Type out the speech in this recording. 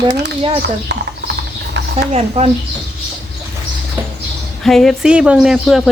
เดี๋ยวนนทิยาจะใส่แว่นก่อน ให้ FC เบิ่งแหน่เพื่อเพิ่น